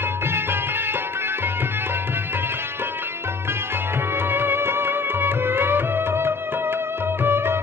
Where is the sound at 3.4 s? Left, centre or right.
Right.